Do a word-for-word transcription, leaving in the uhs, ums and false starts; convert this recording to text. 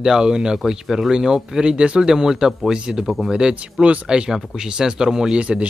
În coechipierul lui ne-a oferit destul de multă poziție, după cum vedeți. Plus, aici mi-am făcut și Sandstorm-ul, este deja.